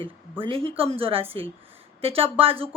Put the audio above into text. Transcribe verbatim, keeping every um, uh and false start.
भलेही कमजोर असेल, त्याच्या बाजू.